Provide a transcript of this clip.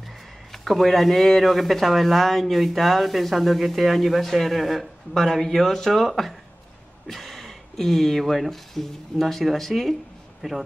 Como era enero, que empezaba el año y tal, pensando que este año iba a ser maravilloso. Y bueno, no ha sido así, pero